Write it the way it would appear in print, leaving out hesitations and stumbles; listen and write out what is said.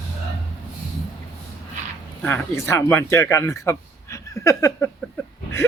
อีก3 วันเจอกันนะครับ